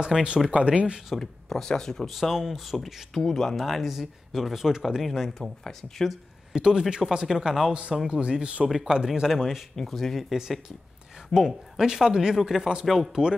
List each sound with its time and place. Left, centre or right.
0.1 s speech: centre
0.5 s speech: right
1.2 s speech: centre
2.0 s speech: centre
2.3 s speech: centre
2.8 s speech: centre
3.6 s speech: centre
5.4 s speech: centre
6.5 s speech: centre
7.2 s speech: centre
8.1 s speech: right
9.8 s speech: centre
11.3 s speech: centre
13.1 s speech: centre